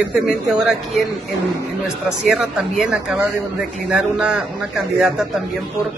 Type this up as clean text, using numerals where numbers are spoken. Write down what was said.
Recientemente ahora aquí en nuestra sierra también acaba de declinar una candidata también por